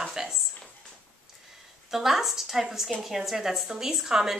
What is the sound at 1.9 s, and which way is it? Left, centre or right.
Speech, centre.